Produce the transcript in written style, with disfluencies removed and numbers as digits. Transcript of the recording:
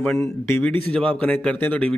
One DVD से जब आप कनेक्ट करते हैं तो डीवीडी।